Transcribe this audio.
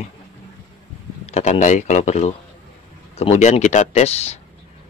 Kita tandai kalau perlu. Kemudian kita tes.